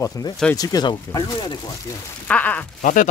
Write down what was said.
같은데? 자, 이 집게 잡을게요. 발로 해야 될 것 같아요. 아, 됐다.